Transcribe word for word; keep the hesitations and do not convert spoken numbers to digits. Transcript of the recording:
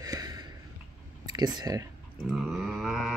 Kiss her.